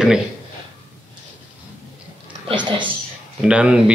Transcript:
Nih. Tes tes. Dan.